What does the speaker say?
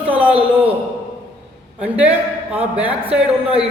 స్థలాలలో అంటే ఆ బ్యాక్ సైడ్ ఉన్న.